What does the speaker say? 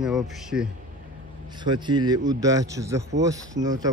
Вообще схватили удачу за хвост, но это.